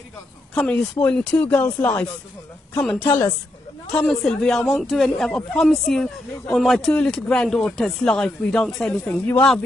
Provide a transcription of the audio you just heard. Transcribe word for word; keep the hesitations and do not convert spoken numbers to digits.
Come on, you're spoiling two girls' lives. Come and tell us. Tom and Sylvia, I won't do any. I promise you, on my two little granddaughters' life, we don't say anything. You are.